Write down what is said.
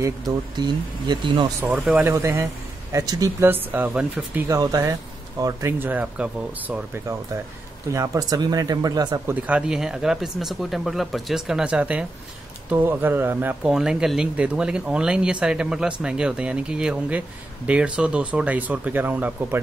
1 2 3, ये तीनों 100 रुपये वाले होते हैं। HD plus 150 का होता है और ट्रिंग जो है आपका वो 100 रुपये का होता है। तो यहाँ पर सभी मैंने टेम्पर्ड ग्लास आपको दिखा दिए हैं। अगर आप इसमें से कोई tempered glass purchase करना चाहते हैं तो अगर मैं आपको ऑनलाइन का लिंक दे दूंगा, लेकिन ऑनलाइन ये सारे टेम्पर्ड ग्लास महंगे होते हैं, यानी कि ये होंगे 150, 200, 250 रुपये के अराउंड आपको पड़ेंगे।